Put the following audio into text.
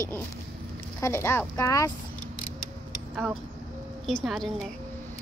Cut it out, guys. Oh, he's not in there.